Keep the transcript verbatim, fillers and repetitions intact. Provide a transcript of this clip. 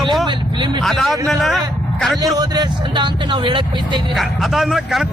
ಅದಾದ್ಮೇಲೆ ಕನಕಪುರ ಹೋದ್ರೆ ಚಂದ ಅಂತ ನಾವು ಹೇಳಕ್ ಬಯಸ್ತಾ ಇದೀವಿ. ಅದಾದ್ಮೇಲೆ ಕನಕ.